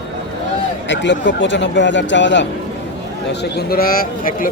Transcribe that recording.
1,95,000 চাওয়া দাম। দর্শক বন্ধুরা, এক লক্ষ।